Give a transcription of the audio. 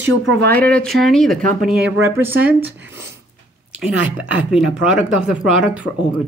Shield Provider Attorney, the company I represent, and I've been a product of the product for over